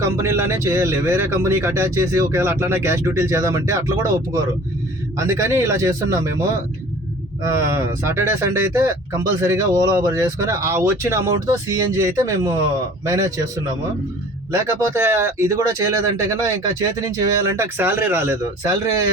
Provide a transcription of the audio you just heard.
కంపెనీలోనే చేయాలి. వేరే కంపెనీకి అటాచ్ చేసి ఒకవేళ అట్లనే క్యాష్ డ్యూటీలు చేద్దామంటే అట్లా కూడా ఒప్పుకోరు. అందుకని ఇలా చేస్తున్నాం మేము. సాటర్డే సండే అయితే కంపల్సరీగా ఓలా ఊబర్ చేసుకొని ఆ వచ్చిన అమౌంట్తో సిఎన్జి అయితే మేము మేనేజ్ చేస్తున్నాము. లేకపోతే ఇది కూడా చేయలేదంటే కన్నా ఇంకా చేతి నుంచి వేయాలంటే నాకు శాలరీ రాలేదు. శాలరీ.